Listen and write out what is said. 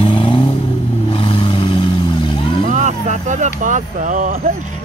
Passa, toda passa, ó.